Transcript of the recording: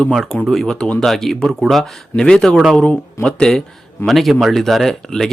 ಮಾಡಿಕೊಂಡು ಇವತ್ತು ಒಂದಾಗಿ ಇಬ್ಬರು ಕೂಡ ನಿವೇದಿತಾ ಗೌಡ ಅವರು ಮತ್ತೆ ಮನೆಗೆ ಮರಳಿದ್ದಾರೆ.